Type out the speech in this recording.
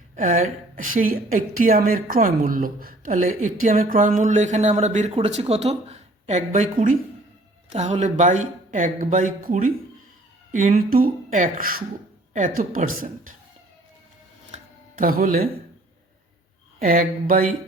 সেই একটি আমের ক্রয় মূল্য। তাহলে একটি আমের ক্রয় মূল্য এখানে আমরা বের করেছি কত? 1/20। তাহলে বাই 1/20 ইন্টু 100 এত পার্সেন্ট। তাহলে এক বাই